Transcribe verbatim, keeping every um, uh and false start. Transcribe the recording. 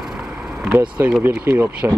Bez tego wielkiego przędzenia.